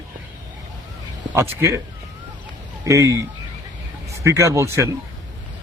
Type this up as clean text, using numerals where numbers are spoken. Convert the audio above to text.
আজকে এই স্পিকার বলছেন।